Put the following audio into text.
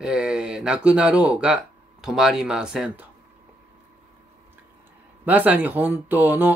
なくなろうが止まりませんと。まさに本当の